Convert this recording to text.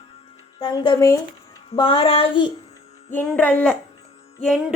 தங்கமே, வாராகி இன்றல்ல என்று.